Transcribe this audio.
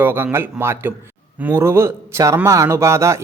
രോഗങ്ങൾ മാറ്റും. മുറിവ്, ചർമ്മ അണുബാധ.